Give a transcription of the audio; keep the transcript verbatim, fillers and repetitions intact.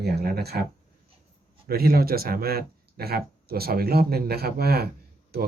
อย่างแล้วนะครับ โดยที่เราจะสามารถนะครับตรวจสอบอีกรอบหนึ่งนะครับว่าตัว